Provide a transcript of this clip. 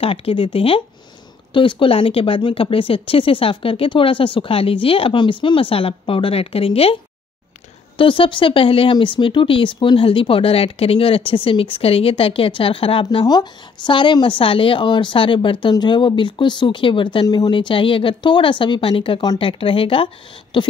काट के देते हैं। तो इसको लाने के बाद में कपड़े से अच्छे से साफ़ करके थोड़ा सा सुखा लीजिए। अब हम इसमें मसाला पाउडर ऐड करेंगे। तो सबसे पहले हम इसमें 2 टीस्पून हल्दी पाउडर ऐड करेंगे और अच्छे से मिक्स करेंगे ताकि अचार ख़राब ना हो। सारे मसाले और सारे बर्तन जो है वो बिल्कुल सूखे बर्तन में होने चाहिए। अगर थोड़ा सा भी पानी का कांटेक्ट रहेगा तो फिर।